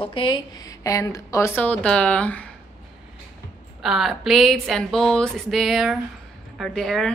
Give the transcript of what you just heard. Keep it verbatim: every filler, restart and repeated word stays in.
Okay, and also the uh, plates and bowls is there, are there.